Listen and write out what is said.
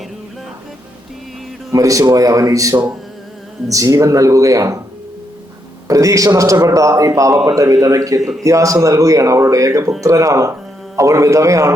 മരിച്ചുപോയ അവൻ ഈശോ ജീവൻ നൽകുകയാണ്. പ്രതീക്ഷ നഷ്ടപ്പെട്ട ഈ പാവപ്പെട്ട വിധവയ്ക്ക് പ്രത്യാശ നൽകുകയാണ്. അവളുടെ ഏകപുത്രനാണ്, അവൾ വിധവയാണ്.